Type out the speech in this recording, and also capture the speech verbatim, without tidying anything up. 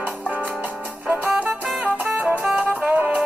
(no speech)